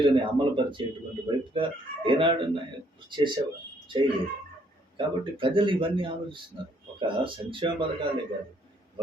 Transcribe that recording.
అమలుపరిచేటువంటి వైపుగా ఏనాడన్నా కృషి చేసేవా? చేయలేదు. కాబట్టి ప్రజలు ఇవన్నీ ఆలోచిస్తున్నారు. ఒక సంక్షేమ పథకాలే కాదు.